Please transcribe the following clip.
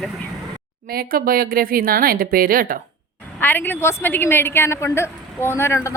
Makeup biography എന്നാണ് അതിന്റെ പേര് കേട്ടോ. ആരെങ്കിലും കോസ്മെറ്റിക് മേടിക്കാനെ കൊണ്ട് പോകുന്നവരുണ്ടെന്ന്.